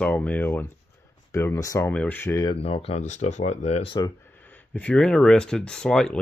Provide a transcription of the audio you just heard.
Sawmill and building a sawmill shed and all kinds of stuff like that. So if you're interested slightly